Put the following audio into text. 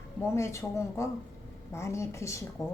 몸에 좋은 거 많이 드시고.